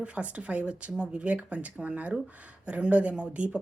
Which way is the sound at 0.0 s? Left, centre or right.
Right.